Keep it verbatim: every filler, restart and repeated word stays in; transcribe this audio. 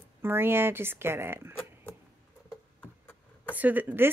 Maria, just get it. So th- this